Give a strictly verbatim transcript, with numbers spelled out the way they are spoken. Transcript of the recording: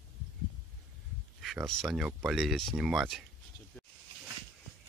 Сейчас Санек полезет снимать.